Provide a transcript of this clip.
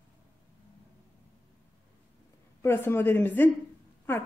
Burası modelimizin arka.